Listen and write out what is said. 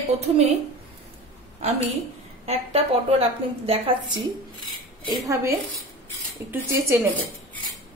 প্রথমে আমি একটা পটল আপনি দেখাচ্ছি, এইভাবে একটু চেঁচে নেব।